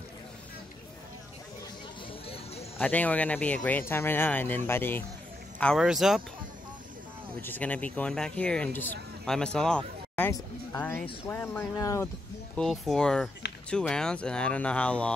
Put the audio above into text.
I think we're gonna be a great time right now, and then by the hour's up, we're just gonna be going back here and just buy myself off. Guys, I swam right now at the pool for 2 rounds, and I don't know how long.